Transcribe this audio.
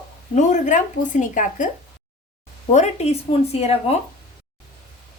100 gram பூசணிக்காய்க்கு 1 teaspoon சீரகம்.